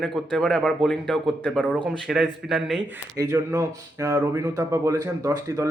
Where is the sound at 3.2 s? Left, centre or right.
Right.